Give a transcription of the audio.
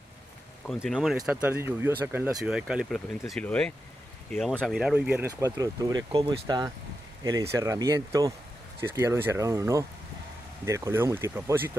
Continuamos en esta tarde lluviosa acá en la ciudad de Cali, preferente Siloé. Y vamos a mirar hoy viernes 4 de octubre cómo está el encerramiento, si es que ya lo encerraron o no, del Colegio Multipropósito.